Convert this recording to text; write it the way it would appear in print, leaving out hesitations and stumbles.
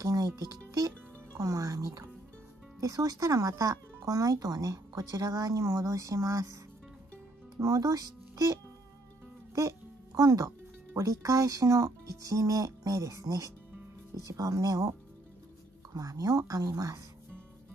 き抜いてきて細編みと。で、そうしたらまたこの糸をね、こちら側に戻します。戻して、で、今度折り返しの1目目ですね。1番目を細編みを編みます。